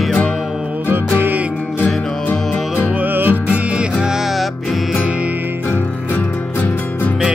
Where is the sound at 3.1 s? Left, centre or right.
Right.